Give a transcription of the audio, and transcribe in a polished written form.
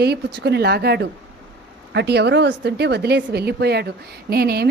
చేయి పుచ్చుకుని లాగాడు. అటు ఎవరో వస్తుంటే వదిలేసి వెళ్ళిపోయాడు. నేనేమి.